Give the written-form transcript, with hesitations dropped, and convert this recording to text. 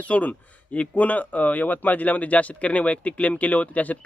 सोडून एकूण यवतमाळ जिल्ह्यामध्ये ज्या शेतकऱ्यांनी वैयक्तिक क्लेम केले होते त्या.